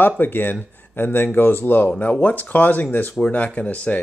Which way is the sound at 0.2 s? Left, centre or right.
Left.